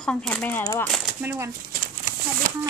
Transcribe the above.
ของแถมไปไหนแล้วอะไม่รู้กัน มาดูข้างใน